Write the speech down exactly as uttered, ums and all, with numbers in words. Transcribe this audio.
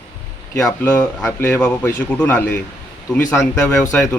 की आपलं आपले हे बाबा पैसे कुठून आले? तुम्ही सांगता व्यवसायातून.